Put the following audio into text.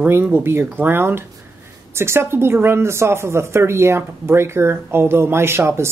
Green will be your ground. It's acceptable to run this off of a 30 amp breaker, although my shop is